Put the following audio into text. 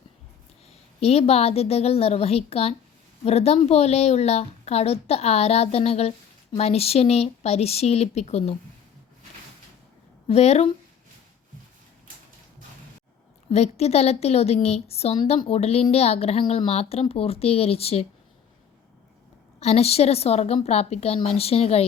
ഈ ബാധ്യതകൾ നിർവഹിക്കാൻ വ്രതം പോലെയുള്ള കടുത്ത ആരാധനകൾ മനുഷ്യനെ പരിശീലിപ്പിക്കുന്നു. വെറും വ്യക്തിതലത്തിലൊതുങ്ങി സ്വന്തം ഉടലിന്റെ ആഗ്രഹങ്ങൾ മാത്രം പൂർത്തീകരിച്ച് അനശ്വര സ്വർഗം പ്രാപിക്കാൻ മനുഷ്യന് കഴിയില്ല.